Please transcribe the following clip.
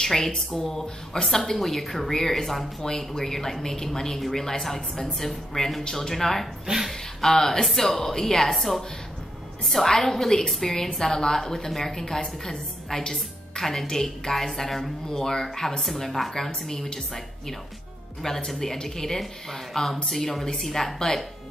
Trade school or something where your career is on point, where you're like making money and you realize how expensive random children are. So I don't really experience that a lot with American guys because I just kind of date guys that are more, have a similar background to me, which is like, you know, relatively educated. Right. So you don't really see that. But